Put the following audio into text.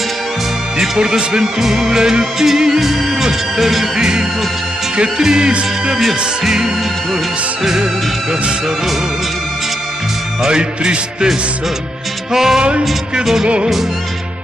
Y por desventura el tiro es perdido, qué triste había sido el ser cazador. Ay tristeza, ay qué dolor.